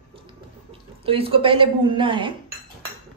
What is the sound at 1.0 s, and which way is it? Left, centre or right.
A woman's voice, centre.